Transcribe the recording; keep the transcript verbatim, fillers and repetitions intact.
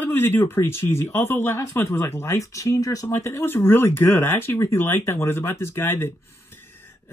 The movies they do are pretty cheesy. Although last month was like Life Changer or something like that. It was really good. I actually really liked that one. It was about this guy that